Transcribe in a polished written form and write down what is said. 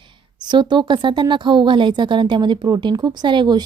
So तो कसा त्यांना खाऊ घालायचा, कारण त्यामध्ये प्रोटीन खूप साऱ्या गोष्टी.